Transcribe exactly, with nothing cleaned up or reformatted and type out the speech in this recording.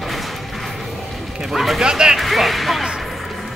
Can't believe I got that! Fuck, nice.